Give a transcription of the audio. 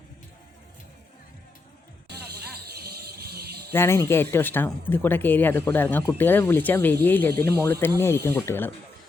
ഇതാണ് എനിക്ക് ഏറ്റവും ഇഷ്ടം. ഇതിൽ കൂടെ കയറി അതിൽ കൂടെ ഇറങ്ങാം. കുട്ടികളെ വിളിച്ചാൽ വരികയില്ല, ഇതിന് മുകളിൽ തന്നെയായിരിക്കും കുട്ടികൾ.